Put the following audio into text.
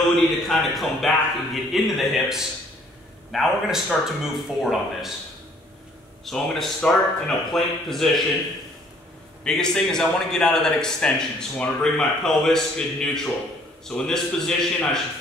Ability to kind of come back and get into the hips. Now we're going to start to move forward on this. So I'm going to start in a plank position. Biggest thing is I want to get out of that extension. So I want to bring my pelvis good neutral. So in this position, I should